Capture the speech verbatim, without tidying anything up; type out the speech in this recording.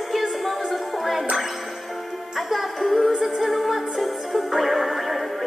Gizmos aplenty. I got who's it and what's it galore.